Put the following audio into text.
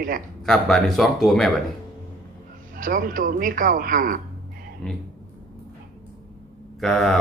แหละ ครับบาดนี้สองตัวแม่บาดนี้ สองตัวมี95 มีเก้า